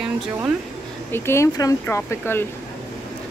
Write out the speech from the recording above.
Zone. We came from tropical.